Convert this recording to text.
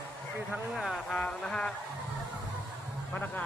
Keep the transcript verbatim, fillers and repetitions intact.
ที่ทั้งทางนะฮะ พนักงาน